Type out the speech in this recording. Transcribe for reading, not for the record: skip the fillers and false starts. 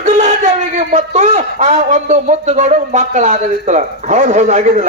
ದೇವಿಗೆ ಮತ್ತು ಆ ಒಂದು ಮುತ್ತುಗೌಡ ಮಕ್ಕಳಾಗದಿತ್ತಲ್ಲ. ಹೌದ್ ಹೌದು, ಆಗಿದಿಲ್ಲ.